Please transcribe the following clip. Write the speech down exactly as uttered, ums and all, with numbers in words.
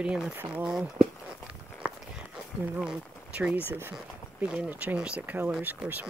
In the fall, when all the trees have begun to change their colors. Of course,